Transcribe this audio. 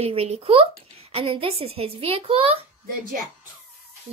Really, really cool. And then this is his vehicle. The jet.